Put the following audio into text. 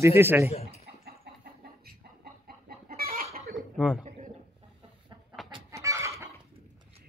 ديتيش عليه. Voilà.